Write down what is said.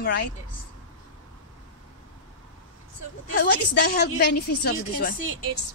Right? Yes. So this, What is the health benefits of this you can one? See it's